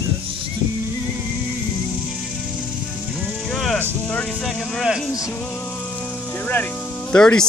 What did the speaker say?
Good. 30-second rest. Get ready. 30.